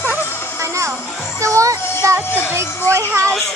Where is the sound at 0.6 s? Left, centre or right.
Right.